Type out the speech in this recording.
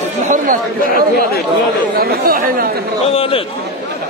الحرمة.